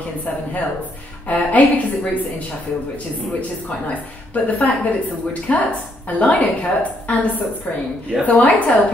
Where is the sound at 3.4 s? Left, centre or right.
Left.